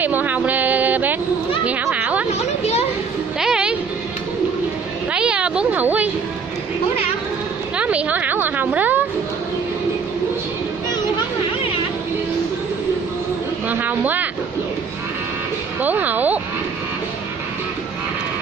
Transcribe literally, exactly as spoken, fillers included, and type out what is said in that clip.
Màu hồng nè bên mì hảo hảo á. Lấy đi. Lấy bốn hũ đi. Hũ nào? Đó, mì hảo hảo màu hồng đó. Mì hảo hảo này nè. Màu hồng á. Bốn hũ.